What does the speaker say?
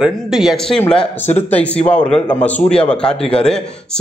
ரெண்டு எக்ஸ்ட்ரீமில் சிறுத்தை சிவா அவர்கள் நம்ம சூர்யாவை காட்டியிருக்காரு.